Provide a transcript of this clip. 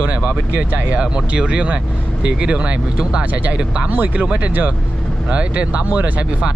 Này và bên kia chạy một chiều riêng này, thì cái đường này chúng ta sẽ chạy được 80 km/h. Đấy, trên 80 là sẽ bị phạt.